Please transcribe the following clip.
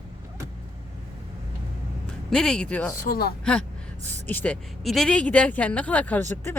Nereye gidiyor? Sola. Heh, işte ileriye giderken ne kadar karışık değil mi?